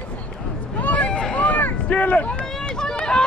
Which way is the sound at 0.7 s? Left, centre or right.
Left.